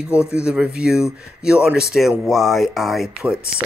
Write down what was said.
You go through the review, you'll understand why I put